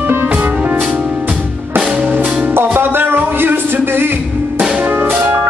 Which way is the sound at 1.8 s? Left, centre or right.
Centre.